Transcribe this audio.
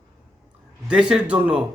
দেশের জন্য।